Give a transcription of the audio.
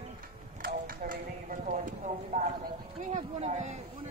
We have one of the.